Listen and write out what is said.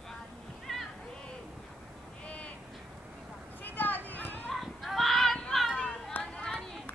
Sì, Dani! Vai, Dani!